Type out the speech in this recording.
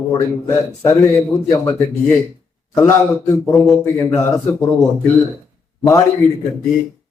ரோடில் உள்ள survey 158A கல்லாங்குத்து புறம்போக்கு என்ற அரசு புறம்போக்கில் மாடி வீடு கட்டி